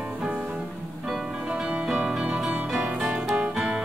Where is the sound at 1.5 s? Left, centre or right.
Centre.